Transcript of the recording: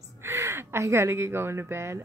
I gotta get going to bed.